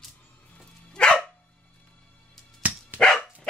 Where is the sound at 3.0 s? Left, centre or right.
Left.